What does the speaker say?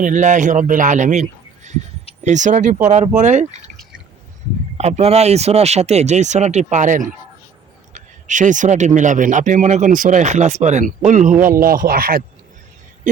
আলহামদুলিল্লাহি রব্বিল আলামিন। এই সূরাটি পড়ার পরে আপনারা এই সূরার সাথে যেই সূরাটি পারেন সেই সূরাটি মিলাবেন। আপনি মনে করেন সূরা ইখলাস পারেন, কুল হুয়াল্লাহু আহাদ।